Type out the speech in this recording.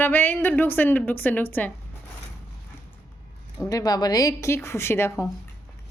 ইন্দুর ঢুকছে, ইন্দুর ঢুকছে, ঢুকছে। ওরে বাবা রে, কি খুশি দেখো।